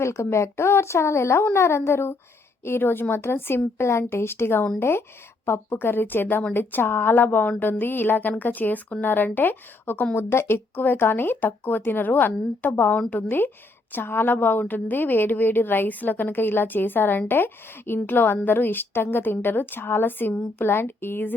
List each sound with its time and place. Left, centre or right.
0.0 s a woman's voice: left